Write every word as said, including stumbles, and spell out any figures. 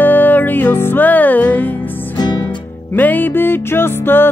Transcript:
Various ways. Maybe just a